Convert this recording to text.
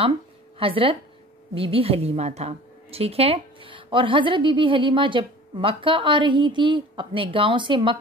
हज़रत बीबी हलीमा था। ठीक है, और हज़रत बीबी हलीमा जब मक्का आ रही थी, अपने गांव से मक्का।